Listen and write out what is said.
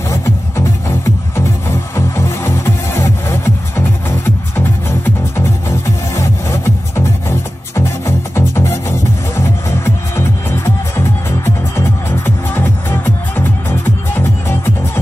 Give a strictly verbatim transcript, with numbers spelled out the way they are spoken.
(no speech)